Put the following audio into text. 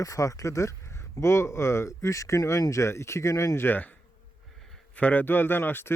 Farklıdır. Bu 3 gün önce, 2 gün önce Ferraduel'den açtığı.